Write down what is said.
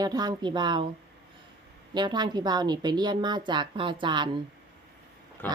วทางพี่บ่าว แนวทางพี่บ่าวนี่ไปเรียนมาจากพระอาจารย์ ครับ